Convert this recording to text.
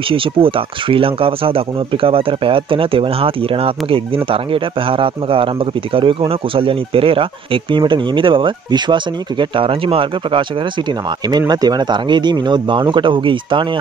විශේෂ පුවතක්. ශ්‍රී ලංකාව සහ දකුණු අප්‍රිකාව අතර පැවැත්වෙන තෙවන හා තීරණාත්මක එක්දින තරගයට ප්‍රහාරාත්මක ආරම්භක පිතිකරුවෙකු වන කුසල් ජනිත් පෙරේරා එක්වීමට නියමිත බව විශ්වාසනීය ක්‍රිකට් ආරංචි මාර්ග ප්‍රකාශ කර සිටිනවා. එමෙන්ම තෙවන තරගයේදී විනෝද් බානුකට ඔහුගේ ස්ථානය